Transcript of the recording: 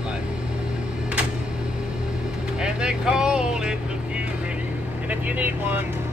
And they call it the Fury. And if you need one,